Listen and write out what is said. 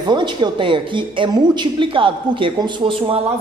Levante que eu tenho aqui é multiplicado, porque é como se fosse uma alavanca.